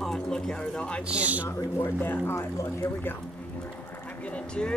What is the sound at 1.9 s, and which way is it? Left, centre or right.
Speech, left.